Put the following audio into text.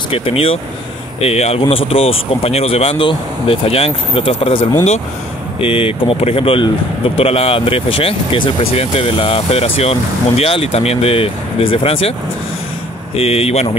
Que he tenido, algunos otros compañeros de bando, de Zayang, de otras partes del mundo, como por ejemplo el doctor Alain André Féché, que es el presidente de la Federación Mundial y también desde Francia. Y bueno, mi